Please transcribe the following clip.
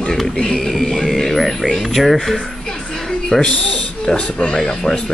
Do the Red Ranger first, the Super Megaforce.